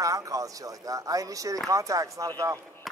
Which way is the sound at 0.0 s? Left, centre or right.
Right.